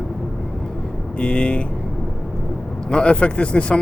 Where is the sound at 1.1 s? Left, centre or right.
Centre.